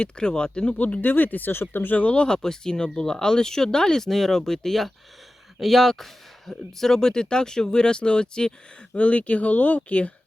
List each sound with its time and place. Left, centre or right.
0.0 s speech: left
0.8 s speech: left
2.0 s speech: left
2.2 s speech: centre
9.0 s speech: left